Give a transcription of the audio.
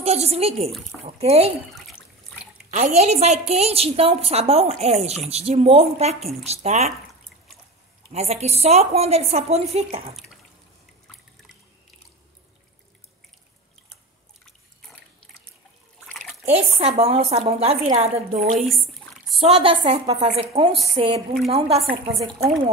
Que eu desliguei, ok? Aí ele vai quente, então o sabão é, gente, de morno pra quente, tá? Mas aqui só quando ele saponificar. Esse sabão é o sabão da Virada 2. Só dá certo pra fazer com sebo, não dá certo pra fazer com